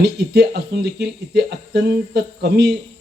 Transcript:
आणि इथे असून देखील इथे अत्यंत कमी.